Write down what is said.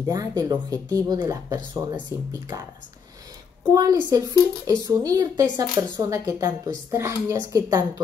Del objetivo de las personas implicadas. ¿Cuál es el fin? Es unirte a esa persona que tanto extrañas, que tanto